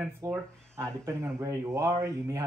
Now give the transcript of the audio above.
Floor. Depending on where you are, you may have